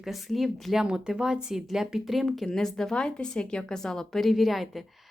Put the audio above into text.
Слів для мотивації, для підтримки. Не здавайтеся, як я казала, перевіряйте.